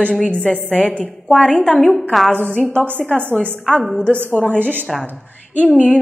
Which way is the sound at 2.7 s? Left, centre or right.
Right.